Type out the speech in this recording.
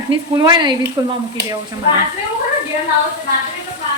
ની સ્કૂલ હોય ને એવી સ્કૂલમાં મૂકી દેવો છે મારે. રાત્રે એવું કરે, ઘેર લાવો છે રાત્રે તો.